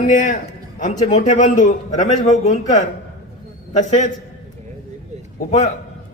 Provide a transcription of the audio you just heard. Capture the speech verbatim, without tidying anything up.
माननीय आमचे मोठे बंधू रमेश भाऊ गोंदकर, तसेच उप.